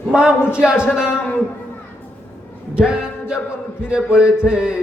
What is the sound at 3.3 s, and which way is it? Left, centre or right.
Speech, centre.